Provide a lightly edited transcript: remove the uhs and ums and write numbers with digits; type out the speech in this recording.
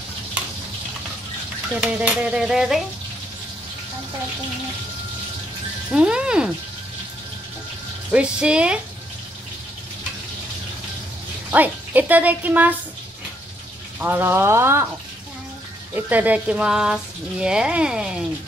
Oishi. Oi, itadakimasu. Ara. Itadakimasu. Yay.